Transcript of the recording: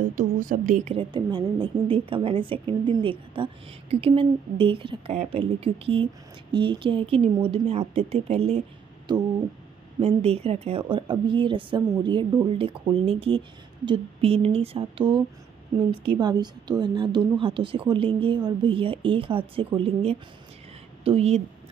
तो वो सब देख रहे थे, मैंने नहीं देखा, मैंने सेकंड दिन देखा था क्योंकि मैंने देख रखा है पहले, क्योंकि ये क्या है कि निमोद में आते थे पहले, तो मैंने देख रखा है। और अब ये रस्म हो रही है डोलडे खोलने की, जो बीननी सा तो मीन्स की भाभी सा तो है ना, दोनों हाथों से खोलेंगे और भैया एक हाथ से खोलेंगे। तो ये।